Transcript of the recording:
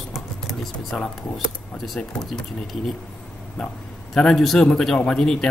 ອັນນີ້ເປັນສຳລັບ post ເຮົາຈະໃສ່ post ຢູ່ໃນທີ່ນີ້ເນາະ. ຈາກນັ້ນ user ມັນກໍຈະອອກມາທີ່ນີ້ ແຕ່